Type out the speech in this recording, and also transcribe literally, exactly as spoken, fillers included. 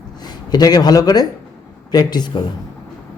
এটাকে ভালো করে প্র্যাকটিস করো।